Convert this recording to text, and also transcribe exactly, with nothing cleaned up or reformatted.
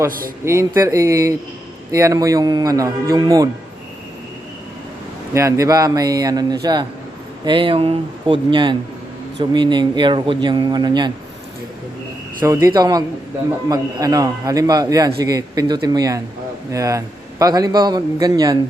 I-enter i, i ano mo yung ano, yung mode. Yan, 'di ba? May ano na siya. Eh yung code niyan. So meaning error code yung ano niyan. So dito ako mag, mag, mag- ano, halimbawa, yan, sige, pindutin mo yan. Yan. Pag halimbawa ganyan,